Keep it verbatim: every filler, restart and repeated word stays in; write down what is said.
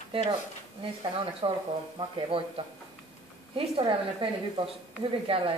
Tero Niskanen, onneksi olkoon, makea voitto. Historiallinen peli Hypos Hyvinkäällä.